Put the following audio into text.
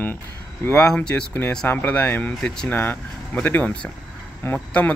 వివాహం చేసుకునే సాంప్రదాయం తెచ్చిన మొదటి వంశం.